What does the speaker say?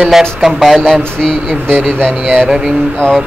Let's compile and see if there is any error in our